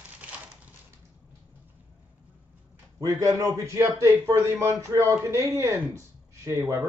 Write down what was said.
We've got an OPC update for the Montreal Canadiens, Shea Weber.